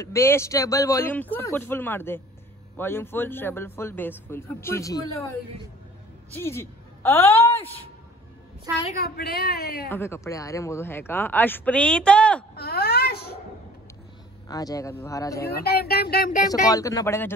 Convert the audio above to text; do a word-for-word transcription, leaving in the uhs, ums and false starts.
Base treble volume सब कुछ full मार दे। Volume full, treble full, bass full. जी जी जी जी। अश सारे कपड़े आए हैं। अबे कपड़े आ रहे हैं, वो तो है कहाँ? अशप्रीत अश आ जाएगा अभी, बाहर आ जाएगा। Time time time time. Call करना पड़ेगा।